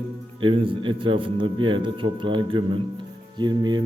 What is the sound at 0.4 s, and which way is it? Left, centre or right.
A man's voice, right.